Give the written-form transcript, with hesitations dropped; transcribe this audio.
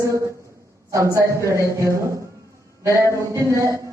സംസാരിക്കുകയായി തീർന്നു. ഇവരെ മുട്ടിന്റെ